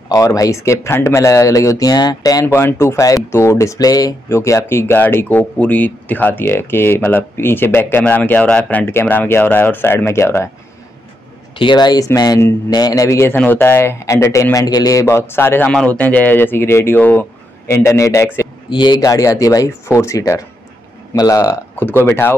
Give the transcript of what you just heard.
और भाई इसके फ्रंट में लगी होती हैं 10.25 तो डिस्प्ले, जो कि आपकी गाड़ी को पूरी दिखाती है कि मतलब पीछे बैक कैमरा में क्या हो रहा है, फ्रंट कैमरा में क्या हो रहा है और साइड में क्या हो रहा है। ठीक है भाई, इसमें नेविगेशन होता है, एंटरटेनमेंट के लिए बहुत सारे सामान होते हैं जैसे कि radio, internet access. ये गाड़ी आती है भाई 4 सीटर, मतलब खुद को बिठाओ।